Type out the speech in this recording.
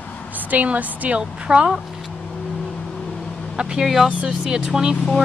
Stainless steel prop. Up here you also see a 24